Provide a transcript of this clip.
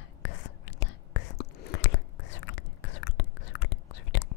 Relax, relax, relax, relax, relax, relax.